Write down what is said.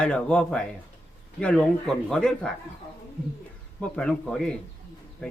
แล้วบ่ไป อย่าหลงกลเขาเด็ดขาด บ่ไปนำเขาเด้ ไป